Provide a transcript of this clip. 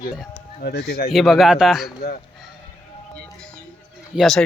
हे बघा आता या साईड.